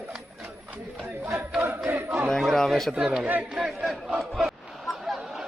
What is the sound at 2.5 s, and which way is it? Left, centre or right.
Speech, centre.